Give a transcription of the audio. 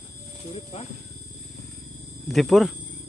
Dipur.